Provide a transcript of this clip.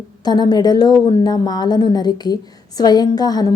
తన మెడలో ఉన్న మాలను నరికి స్వయంగా.